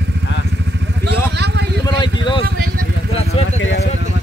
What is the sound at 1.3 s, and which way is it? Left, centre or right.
Vehicle, right.